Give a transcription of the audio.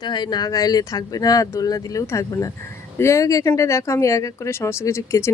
হয়, না গাইলে থাকবে না, আর দোলনা দিলেও থাকবে না। যাই হোক, এখানটায় দেখো আমি এক এক করে সমস্ত কিছু কেচে।